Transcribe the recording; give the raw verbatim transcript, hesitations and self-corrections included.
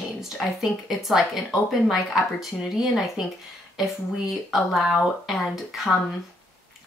I think it's like an open mic opportunity, and I think if we allow and come